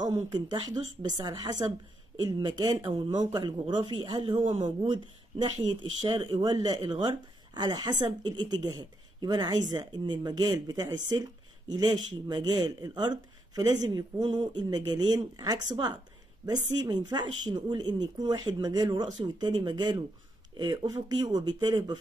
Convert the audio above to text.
ممكن تحدث بس على حسب المكان أو الموقع الجغرافي، هل هو موجود ناحية الشرق ولا الغرب، على حسب الاتجاهات. يبقى أنا عايزة إن المجال بتاع السلك يلاشي مجال الأرض، فلازم يكونوا المجالين عكس بعض، بس ما ينفعش نقول إن يكون واحد مجاله رأسي والتاني مجاله أفقي، وبالتالي يبقى.